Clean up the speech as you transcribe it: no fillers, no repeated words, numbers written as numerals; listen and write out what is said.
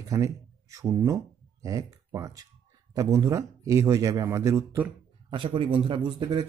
এখানে 0 1 5। তা বন্ধুরা, এই হয়ে যাবে আমাদের উত্তর। আশা করি বন্ধুরা বুঝতে পেরেছ।